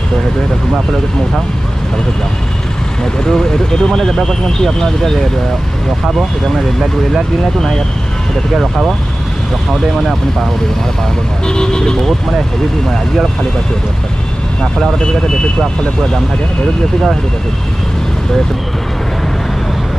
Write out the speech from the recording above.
তো সেইটোৱে, মই আগফালে মই উঠাওঁ, তাৰপিছত যাওঁ। এইটো মানে জেব্ৰা ক্ৰচিঙত কি আপোনাৰ যেতিয়া ৰখাব, তেতিয়া মানে red light, green লাইটো নাই ইয়াত, ট্ৰেফিকে ৰখাব, ৰখাওঁতে মানে আপুনি পাৰ হ'ব পাৰিব, নহ'লে পাৰ হ'ব নোৱাৰে। কিন্তু বহুত মানে হেভি ভিৰ, মানে আজি অলপ খালী পাইছোঁ এইটো ৰাস্তাত। আগফালে আৰু ট্ৰেফিক আছে, ট্ৰেফিকটো আগফালে পূৰা জাম থাকে, এইটো ট্ৰেফিক আৰু সেইটো ট্ৰেফিক। তো এইটো।